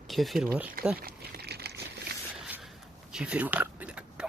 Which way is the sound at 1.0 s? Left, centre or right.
Right.